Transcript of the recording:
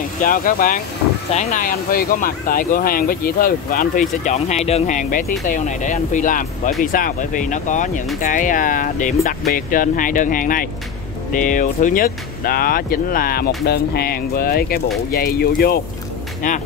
Chào các bạn, sáng nay anh Phi có mặt tại cửa hàng với chị Thư và anh Phi sẽ chọn hai đơn hàng bé tí teo này để anh Phi làm. Bởi vì sao? Bởi vì nó có những cái điểm đặc biệt trên hai đơn hàng này. Điều thứ nhất đó chính là một đơn hàng với cái bộ dây yo-yo nha.